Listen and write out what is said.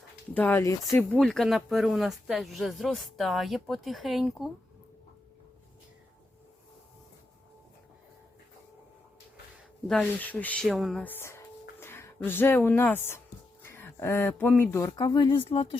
Далі цибулька на перу у нас теж вже зростає потихеньку. Далі, що ще у нас? Вже у нас помідорка вилізла, то